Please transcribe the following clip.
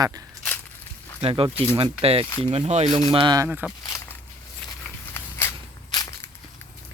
แล้วก็กิ่งมันแตกกิ่งมันห้อยลงมานะครับ